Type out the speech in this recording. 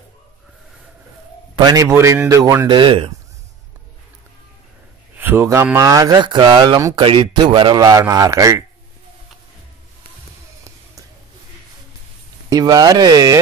பணிபுரிந்து கொண்டு சுகமாக காலம் கழித்து வரலானார்கள். இவ்வாறு.